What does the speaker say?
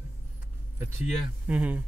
अच्छी है।